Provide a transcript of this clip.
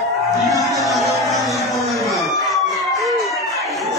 Di natin alam na.